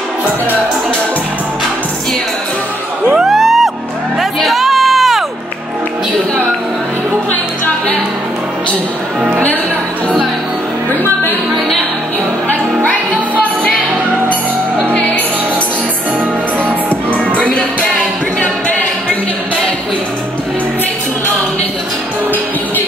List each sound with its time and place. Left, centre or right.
3.3 s music: centre
16.9 s music: left